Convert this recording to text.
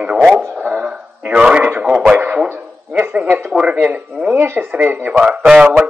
In the world, you are ready to go by foot. Если есть уровень ниже среднего, то.